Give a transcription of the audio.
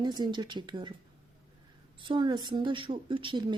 Zincir çekiyorum. Sonrasında şu 3 ilmek.